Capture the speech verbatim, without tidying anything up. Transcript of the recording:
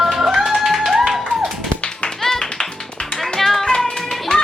끝! 안녕.